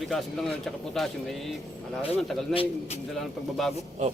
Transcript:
Uric acid lang at saka potassium, eh, wala naman, tagal na eh, hindi lang ng pagbabago. Oh.